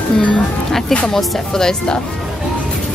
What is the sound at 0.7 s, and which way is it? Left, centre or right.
Speech, centre.